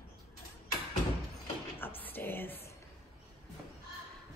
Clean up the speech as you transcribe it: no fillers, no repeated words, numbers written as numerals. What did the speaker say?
Upstairs.